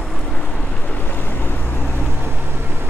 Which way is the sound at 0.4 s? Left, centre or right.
Left.